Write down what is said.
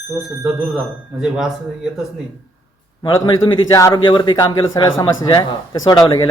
तो सुद्धा दूर झाला, म्हणजे वास येतच नाही. मुळात म्हणजे तुम्ही तिच्या आरोग्यावरती काम केलं, सगळ्या समस्या ज्या आहे त्या सोडवल्या गेल्या.